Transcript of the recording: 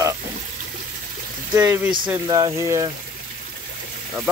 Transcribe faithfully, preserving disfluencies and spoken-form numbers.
Today we sitting out here.